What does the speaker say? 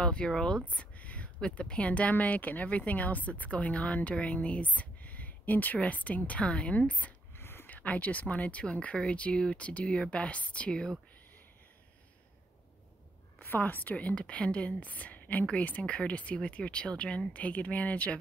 12-year-olds with the pandemic and everything else that's going on during these interesting times. I just wanted to encourage you to do your best to foster independence and grace and courtesy with your children. Take advantage of